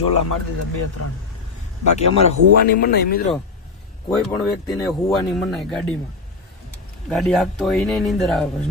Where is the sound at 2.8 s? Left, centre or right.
Left.